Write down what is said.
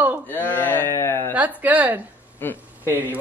Yeah. That's good. Katie.